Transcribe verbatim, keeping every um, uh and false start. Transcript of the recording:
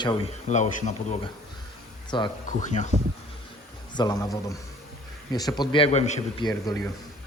I lało się na podłogę. Cała kuchnia zalana wodą. Jeszcze podbiegłem i się wypierdoliłem.